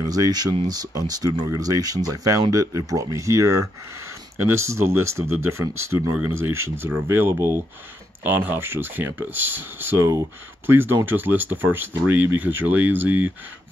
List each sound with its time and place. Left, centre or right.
0.0 s speech: right
4.4 s speech: right